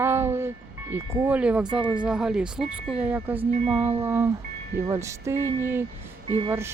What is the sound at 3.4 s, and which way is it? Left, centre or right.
Speech, right.